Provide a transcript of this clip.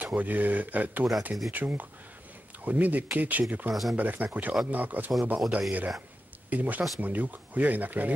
Hogy túrát indítsunk, hogy mindig kétségük van az embereknek, hogyha adnak, az valóban odaére. Így most azt mondjuk, hogy jöjjenek velünk.